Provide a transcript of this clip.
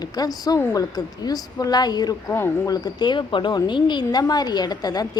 இருக்கேன். ஸோ உங்களுக்கு யூஸ்ஃபுல்லாக இருக்கும், உங்களுக்கு தேவைப்படும். நீங்கள் இந்த மாதிரி இடத்த தான்.